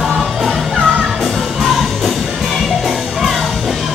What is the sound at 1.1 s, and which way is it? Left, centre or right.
Music, centre.